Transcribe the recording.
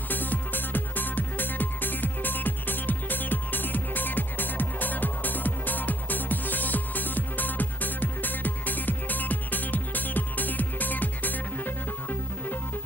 (no speech)